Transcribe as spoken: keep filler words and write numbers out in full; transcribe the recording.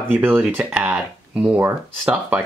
The ability to add more stuff by